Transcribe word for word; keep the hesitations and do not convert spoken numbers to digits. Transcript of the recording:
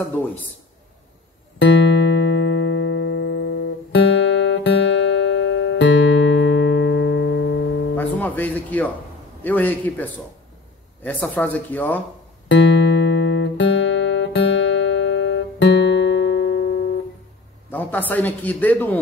dois. Mais uma vez aqui, ó. Eu errei aqui, pessoal. Essa frase aqui, ó. Então tá saindo aqui dedo um.